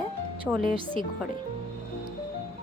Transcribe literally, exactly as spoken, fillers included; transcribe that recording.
চলে এসেছি ঘরে।